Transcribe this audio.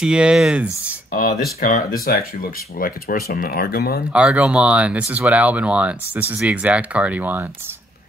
He is. This card, this actually looks like it's worth something. Argomon? Argomon. This is what Albin wants. This is the exact card he wants.